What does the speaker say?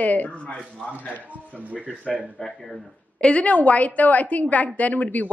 Remember my mom had some wicker set in the backyard. Isn't it white though? I think back then would be